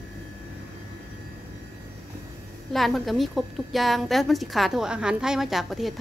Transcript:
ร้านเพิ่นก็มีครบทุกอย่าง แต่มันสิขาดเท่าอาหารไทยมาจากประเทศไทย